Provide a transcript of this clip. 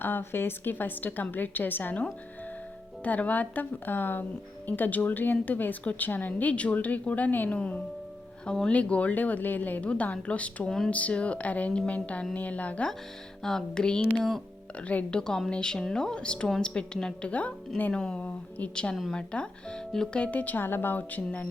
ఫేస్కి first complete చేశాను. తర్వాత ఇంకా జ్యువెలరీ అంతా వేసుకొచ్చానండి. జ్యువెలరీ కూడా నేను ఓన్లీ గోల్డే వదిలేయలేదు, దాంట్లో స్టోన్స్ అరేంజ్మెంట్ అనేలాగా గ్రీన్ రెడ్ కాంబినేషన్లో స్టోన్స్ పెట్టినట్టుగా నేను ఇచ్చానమాట. లుక్ అయితే చాలా బాగా వచ్చిందండి.